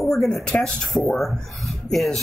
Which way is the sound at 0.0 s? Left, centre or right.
Centre.